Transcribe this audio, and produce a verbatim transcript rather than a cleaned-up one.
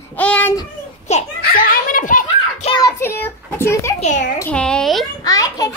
And okay, so I'm gonna pick Caleb to do a truth or dare. Okay. I picked.